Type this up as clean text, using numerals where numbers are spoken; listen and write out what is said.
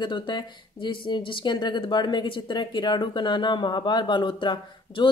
होता है, जिसके अंतर्गत बाड़मेर के क्षेत्र है किराड़ू, कनाना, महाबार, बालोतरा।